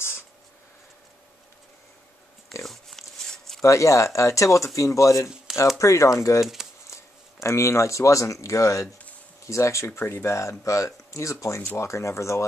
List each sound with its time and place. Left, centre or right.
2.6 s a sound: centre
3.6 s speech: left
6.4 s speech: centre
6.9 s speech: left
9.9 s speech: left